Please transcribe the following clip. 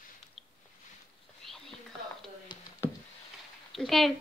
Okay.